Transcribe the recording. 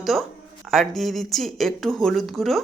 আর দিয়ে দিচ্ছি একটু হলুদ গুঁড়ো।